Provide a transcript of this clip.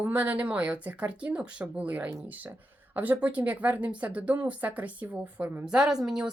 У мене немає оцих картинок, що були раніше. А вже потім, як вернемося додому, все красиво оформимо. Зараз мені.